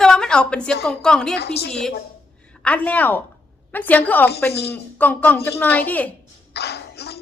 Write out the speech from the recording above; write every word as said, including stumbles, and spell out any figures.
แต่ว่ามันออกเป็นเสียงกล่องๆเรียกพี่สี อัดแล้ว มันเสียงคือออกเป็นกล่องๆจักหน่อยดิ มัน